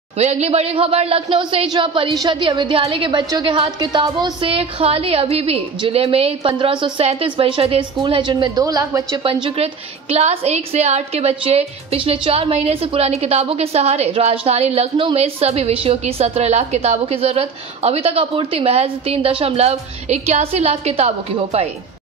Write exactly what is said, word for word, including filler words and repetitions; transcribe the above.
वही अगली बड़ी खबर लखनऊ से, जहां परिषदीय विद्यालय के बच्चों के हाथ किताबों से खाली। अभी भी जिले में पंद्रह सौ सैंतीस परिषदीय स्कूल हैं, जिनमें दो लाख बच्चे पंजीकृत। क्लास एक से आठ के बच्चे पिछले चार महीने से पुरानी किताबों के सहारे। राजधानी लखनऊ में सभी विषयों की सत्रह लाख किताबों की जरूरत, अभी तक आपूर्ति महज तीन दशमलव इक्यासी लाख किताबों की हो पाई।